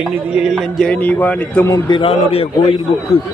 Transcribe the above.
நிதியில் நெஞ்சே நீவா நித்தமும் பிரானுடைய கோயில் புக்கு.